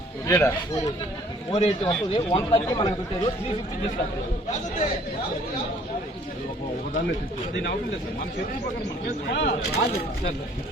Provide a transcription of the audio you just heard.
480 వస్తుంది. 130 మనకు పెట్టారు, 350 తీసుకెళ్తారు. దీని అవసరం లేదు సార్, మన చేతుల ప్రకారం.